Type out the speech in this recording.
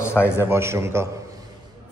Size है washroom का।